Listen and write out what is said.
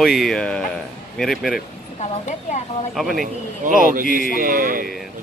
Oh iya, mirip-mirip. Suka lobet ya kalau lagi Apa nih? Oh, Login.